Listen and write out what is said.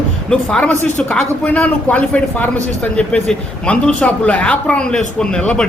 నువ్వు ఫార్మసిస్ట్ కాకపోయినా నువ్వు క్వాలిఫైడ్ ఫార్మసిస్ట్ అని చెప్పేసి మందుల షాపుల్లో యాప్రాన్లు వేసుకొని నిలబడి.